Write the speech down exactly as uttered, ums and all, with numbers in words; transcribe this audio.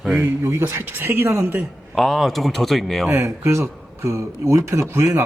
네. 여기, 여기가 살짝 새긴 하는데. 아, 조금 젖어 있네요. 네, 그래서 그 오일팬을 구해놔.